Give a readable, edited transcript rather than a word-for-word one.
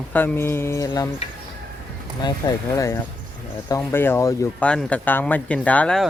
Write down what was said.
ค่อยมีลำ ไม้ไผ่เท่าไหร่ครับเดี๋ยวต้องไปเอาอยู่บ้านตะกลางมันจินดาแล้ว